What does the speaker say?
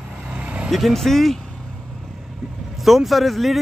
You can see Som sir is leading.